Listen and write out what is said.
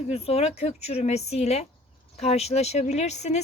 Gün sonra kök çürümesiyle karşılaşabilirsiniz.